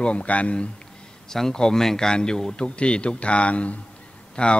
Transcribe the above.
ร่วมกัน สังคมแห่งการอยู่ทุกที่ทุกทาง ถ้า